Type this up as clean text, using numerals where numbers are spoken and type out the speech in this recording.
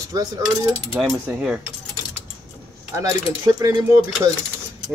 Stressing earlier. Jameson here. I'm not even tripping anymore because.